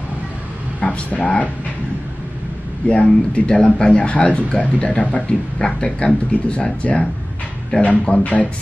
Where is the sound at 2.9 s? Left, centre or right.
Left.